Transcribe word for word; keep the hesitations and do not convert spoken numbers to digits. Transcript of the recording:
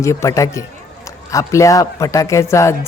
म्हणजे फटाके. आपल्या फटाक्याचा.